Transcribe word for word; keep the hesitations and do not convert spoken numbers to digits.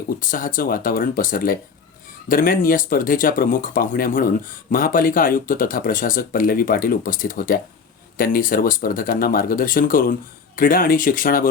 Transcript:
उत्साहाचं वातावरण पसरलंय. दरम्यान, या स्पर्धेच्या प्रमुख पाहुण्या म्हणून महापालिका आयुक्त तथा प्रशासक पल्लवी पाटील उपस्थित होत्या. त्यांनी सर्व स्पर्धकांना मार्गदर्शन करून क्रीडा आणि शिक्षणाबरोबर.